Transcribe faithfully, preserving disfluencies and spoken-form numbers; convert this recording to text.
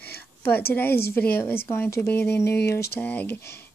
But today's video is going to be the New Year's tag.